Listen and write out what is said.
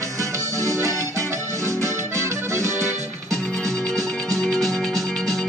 (no speech)